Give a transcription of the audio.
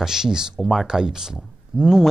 X ou marca Y. Não.